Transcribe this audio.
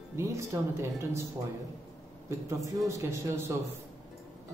Kneels down at the entrance foyer with profuse gestures of